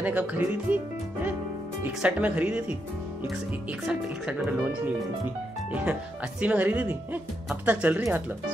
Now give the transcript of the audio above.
मैंने कब खरीदी थी? 61 में खरीदी थी। 61 में तो लॉन्च नहीं हुई थी, 80 में खरीदी थी, अब तक चल रही है मतलब।